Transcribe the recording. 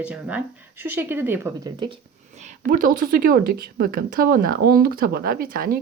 Hemen. Şu şekilde de yapabilirdik. Burada 30'u gördük. Bakın tabana, onluk tabana bir tane.